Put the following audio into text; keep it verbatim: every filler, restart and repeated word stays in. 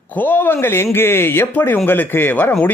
கோபங்கள் எங்கே எப்படி உங்களுக்கு வர முடியும்?